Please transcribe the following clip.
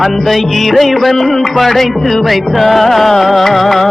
அந்த இறைவன் படைத்து வைத்தான்.